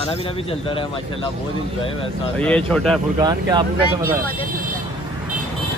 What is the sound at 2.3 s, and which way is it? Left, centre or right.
Speech, centre.